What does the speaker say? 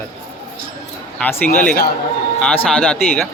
हा सिंगल आहे का? हा सहा दाती आहे का?